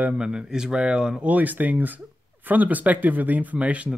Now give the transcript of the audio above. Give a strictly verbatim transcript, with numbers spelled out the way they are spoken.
And Israel and all these things from the perspective of the information that